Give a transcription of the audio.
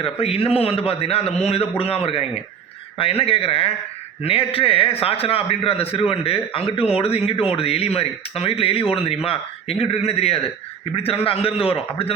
இன்னமும் வந்து பார்த்தீங்கன்னா அந்த 3 இதை பிடுங்காமல் இருக்காங்க. நான் என்ன கேட்குறேன், நேற்றே சாச்சனா அப்படின்ற அந்த சிறுவண்டு அங்கிட்டும் ஓடுது இங்கிட்டும் ஓடுது, எலி மாதிரி. நம்ம வீட்டில் எலி ஓடும் தெரியுமா, எங்கிட்டு இருக்குன்னே தெரியாது. இப்படி திறந்தா அங்கேருந்து வரும், அப்படி.